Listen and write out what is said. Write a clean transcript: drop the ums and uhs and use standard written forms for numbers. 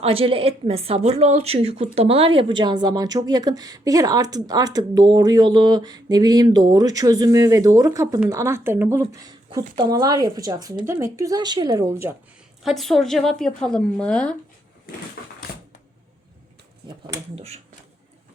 Acele etme, sabırlı ol çünkü kutlamalar yapacağın zaman çok yakın. Bir kere artık doğru yolu, ne bileyim doğru çözümü ve doğru kapının anahtarını bulup kutlamalar yapacaksın. Demek güzel şeyler olacak. Hadi soru cevap yapalım mı? Yapalım, dur.